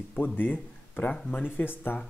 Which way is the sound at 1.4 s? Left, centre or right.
Left.